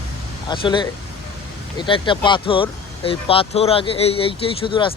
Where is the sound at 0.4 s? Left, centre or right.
Centre.